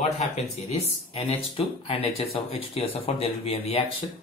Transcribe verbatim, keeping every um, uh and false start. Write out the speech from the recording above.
What happens here is N H two and H S O, H two S O four, there will be a reaction.